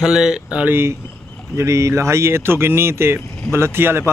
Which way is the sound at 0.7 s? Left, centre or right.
Right.